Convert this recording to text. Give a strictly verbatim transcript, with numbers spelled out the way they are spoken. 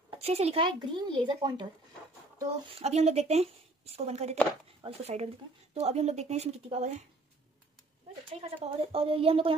अच्छे से लिखा है green laser pointer. तो अभी हम लोग देखते हैं, इसको बंद कर देते हैं और इसको साइड रख देते हैं। तो अभी हम लोग देखते हैं इसमें कितनी पावर है। बस अच्छा ही खासा पावर है। और ये हम लोग को।